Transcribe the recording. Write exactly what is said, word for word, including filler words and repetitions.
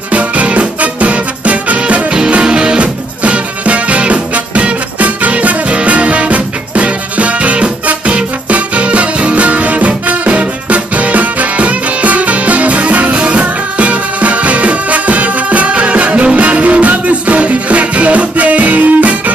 Yo, I grew up and smoking crack for days.